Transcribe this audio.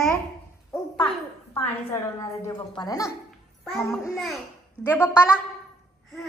पाणी चढवणार आहे देव बाप्पाला ना? देव बाप्पाला.